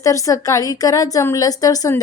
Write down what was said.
तर सकाळी करा, जमलंच तर संध्याकाळी.